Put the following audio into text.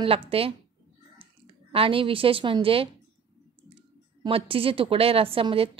लागते. आणि विशेष म्हणजे मच्छीचे तुकडे रस्स्यामध्ये.